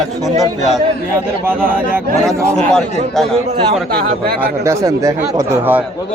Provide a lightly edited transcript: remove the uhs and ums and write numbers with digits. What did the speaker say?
সুন্দর পেঁয়াজ, পেঁয়াজের বাজার আজ মনে হচ্ছে সুপার কিং, তাই না? আচ্ছা, বেচেন, দেখেন কত হয়।